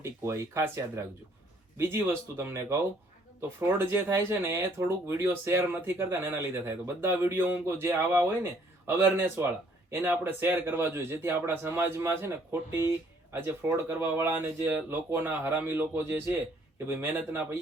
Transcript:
હોય, ખાસ યાદ રાખજો. બીજી વસ્તુ તમને કહું તો ફ્રોડ જે થાય છે ને એ થોડુંક વિડીયો શેર નથી કરતા ને એના લીધે થાય. તો બધા વિડીયો હું કહું જે આવા હોય ને અવેરનેસ વાળા, એને આપણે શેર કરવા જોઈએ, જેથી આપણા સમાજમાં છે ને ખોટી આ જે ફ્રોડ કરવા વાળા અને જે લોકોના હરામી લોકો જે છે કે ભાઈ મહેનતના પૈસા.